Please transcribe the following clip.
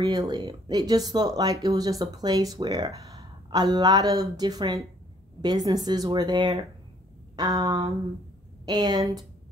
Really. It just felt like it was just a place where a lot of different businesses were there. And